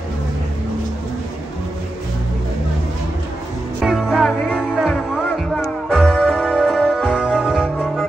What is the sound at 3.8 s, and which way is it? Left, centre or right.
Music, centre.